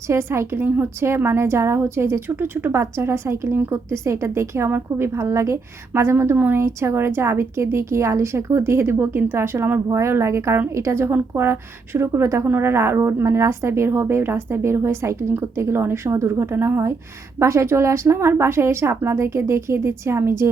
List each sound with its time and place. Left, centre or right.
0.1 s a woman's voice: right
12.5 s a woman's voice: right